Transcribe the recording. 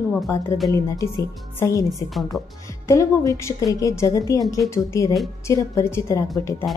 ಎನ್ನುವ ಪಾತ್ರದಲ್ಲಿ ನಟಿಸಿ ಸೈ ಎನಿಸಿಕೊಂಡ್ರು. ತೆಲುಗು ವೀಕ್ಷಕರಿಗೆ ಜಗತಿ ಅಂತಲೇ ಜ್ಯೋತಿ ರೈ ಚಿರಪರಿಚಿತರಾಗ್ಬಿಟ್ಟಿದ್ದಾರೆ.